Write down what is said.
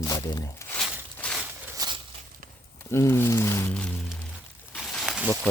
บ่เดี๋ยวนี้ บ่ค่อย